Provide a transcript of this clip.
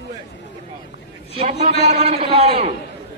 शब्बू पहलवान कठाड़।